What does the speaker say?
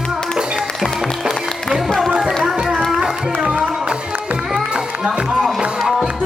เสียงปรบมือสักครั้งครับพี่น้อง น้องอ้อมน้องอ้อม